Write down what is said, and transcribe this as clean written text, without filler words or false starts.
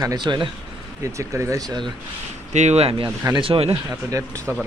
खानेछौँ होइन। त्यो चेक गरेँ गाइस, त्यही हो, हामी अब खानेछौँ होइन। आफ्टर that तपाईँहरूलाई।